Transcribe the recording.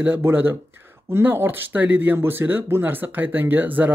Bo'ladi. Undan ortiqcha tayyorlaydigan bo'lsanglar, bu narsa qaytanga zarar.